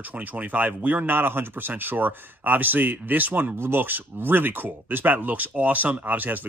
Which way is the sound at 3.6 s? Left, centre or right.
Right.